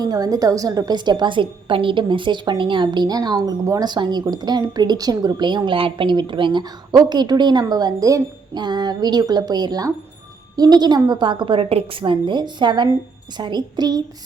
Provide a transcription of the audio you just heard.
நீங்கள் வந்து 1000 rupees deposit பண்ணிவிட்டு மெசேஜ் பண்ணிங்க அப்படின்னா நான் உங்களுக்கு போனஸ் வாங்கி கொடுத்துட்டு அண்ட் ப்ரிடிக்ஷன் குரூப்லேயும் உங்களை ஆட் பண்ணி விட்டுருவேங்க. ஓகே, டுடே நம்ம வந்து வீடியோக்குள்ளே போயிடலாம். இன்றைக்கி நம்ம பார்க்க போகிற ட்ரிக்ஸ் வந்து 7 சாரி 3.